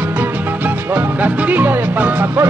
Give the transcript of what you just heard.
Los Castilla de Pampacol.